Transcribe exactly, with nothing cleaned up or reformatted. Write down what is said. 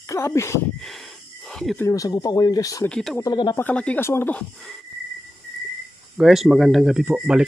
Grabe. Ito yung nasa gupa ko ngayon, guys. Nakita ko talaga napakalaking aswang na to. Guys, magandang gabi po. Balik.